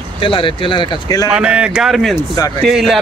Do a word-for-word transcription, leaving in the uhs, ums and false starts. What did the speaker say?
টেলারে টেলারের কাজ। মানে garments, Taylor.